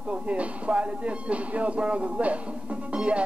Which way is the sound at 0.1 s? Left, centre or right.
Right.